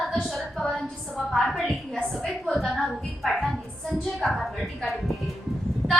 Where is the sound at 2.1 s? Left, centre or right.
Centre.